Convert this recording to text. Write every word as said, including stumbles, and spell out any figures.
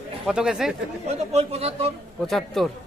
কত গেছে? পঁচাত্তর। পঁচাত্তর।